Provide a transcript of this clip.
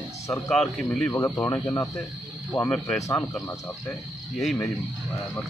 सरकार की मिली भगत होने के नाते वो हमें परेशान करना चाहते हैं, यही मेरी।